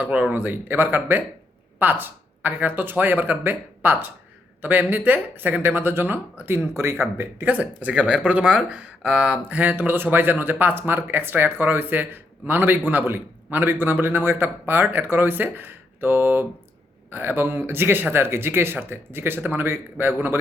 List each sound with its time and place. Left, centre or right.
0.0 s a man's voice: right
6.7 s speech: right
7.4 s speech: right
9.6 s a man's voice: right